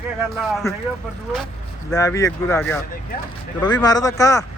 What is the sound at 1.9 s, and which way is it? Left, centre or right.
Speech, centre.